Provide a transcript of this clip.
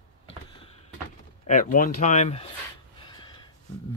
At one time,